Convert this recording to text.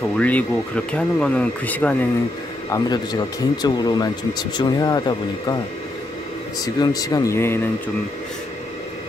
올리고 그렇게 하는 거는 그 시간에는 아무래도 제가 개인적으로만 좀 집중을 해야 하다 보니까 지금 시간 이외에는 좀.